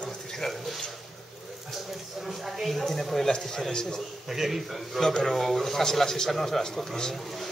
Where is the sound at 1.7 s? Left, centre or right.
Centre.